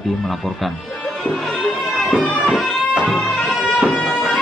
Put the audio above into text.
Melaporkan.